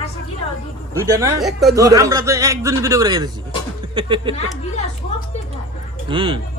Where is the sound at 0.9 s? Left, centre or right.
Centre.